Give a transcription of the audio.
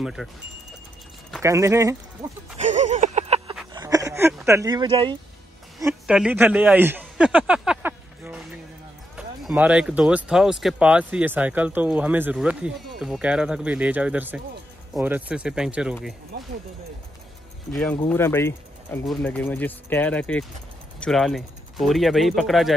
Metre. कहते ने टल्ली बजाई, टल्ली थले आई। हमारा एक दोस्त था, उसके पास ही ये साइकिल, तो वो हमें ज़रूरत थी, तो वो कह रहा था कि भाई ले जाओ इधर से, और अच्छे से पंक्चर हो गई। ये अंगूर हैं भाई, अंगूर लगे हुए हैं, जिस कह रहा है कि एक चुरा लें, और ही है भाई पकड़ा जाए।